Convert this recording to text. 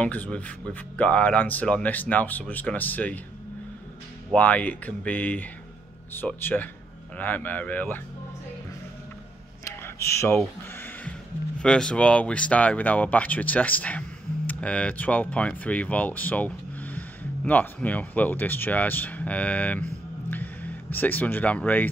Because we've got our answer on this now, so we're just going to see why it can be such a nightmare, really. So first of all, we started with our battery test, 12.3 volts, so not, you know, little discharge, 600 amp rating.